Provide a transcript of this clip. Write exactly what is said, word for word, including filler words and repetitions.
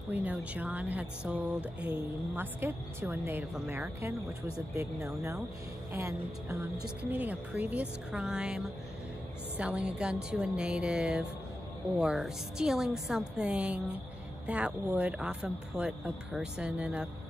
We know John had sold a musket to a Native American, which was a big no-no, and um, just committing a previous crime, selling a gun to a native, or stealing something, that would often put a person in a